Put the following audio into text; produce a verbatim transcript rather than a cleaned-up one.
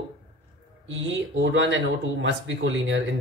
E, O one and O two must be collinear in